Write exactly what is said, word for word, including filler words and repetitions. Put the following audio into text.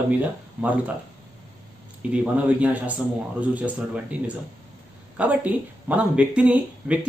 మీద మరలుతారు. ఇది మనోవిజ్ఞాన శాస్త్రము రుజువు చేస్తున్నటువంటి నిజం. కాబట్టి మనం వ్యక్తిని వ్యక్తి.